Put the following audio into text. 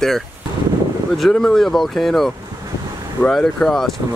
There. Legitimately a volcano right across from